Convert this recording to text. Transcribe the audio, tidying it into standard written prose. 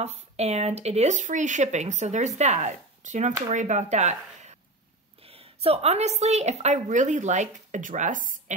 And it is free shipping, so there's that. So you don't have to worry about that. So honestly, if I really like a dress